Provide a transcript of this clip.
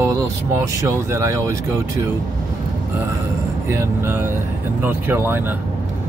A little small show that I always go to in North Carolina.